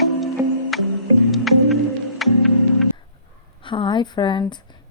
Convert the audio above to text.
Hi friends.